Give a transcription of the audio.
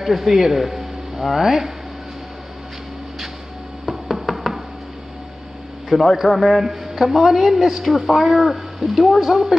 Theater. All right. Can I come in? Come on in, Mr. Fire. The door's open.